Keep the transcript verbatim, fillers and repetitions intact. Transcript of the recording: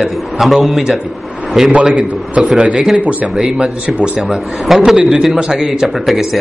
জাতি, আমরা উম্মি জাতি, এই বলে কিন্তু তকফির হয়ে যায়। এখানেই পড়ছি আমরা, এই মাজলিসে পড়ছি আমরা, অল্প দিন, দুই তিন মাস আগে এই চ্যাপ্টারটা গেছে।